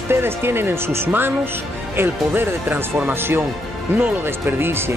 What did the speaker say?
Ustedes tienen en sus manos el poder de transformación. No lo desperdicien.